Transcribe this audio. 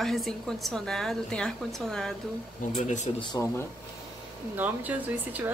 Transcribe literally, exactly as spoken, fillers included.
Arzinho condicionado, tem ar-condicionado. Vamos ver o nascer do sol, né? Em nome de Jesus, se tiver.